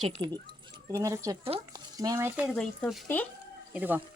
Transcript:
చెట్టు ఇది మిరప చెట్టు. మేమైతే ఇదిగో ఈ తొట్టి ఇదిగో.